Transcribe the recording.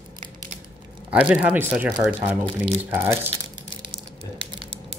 I've been having such a hard time opening these packs.